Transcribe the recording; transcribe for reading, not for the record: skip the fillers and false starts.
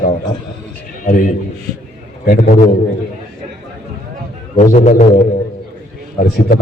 ఉన్నాం. మరి 2-3 రోజులలో మరి సిద్ధ.